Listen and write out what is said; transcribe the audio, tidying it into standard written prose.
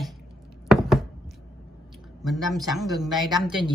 Mình đâm sẵn gừng đây, đâm cho nhuyễn.